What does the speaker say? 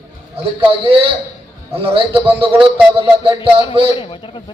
ಅದಕ್ಕಾಗಿ ನನ್ನ ರೈತ ಬಂಧುಗಳು ತಾವೆಲ್ಲ ಗಟ್ಟಿ ಆಗ್ಬೇಕು.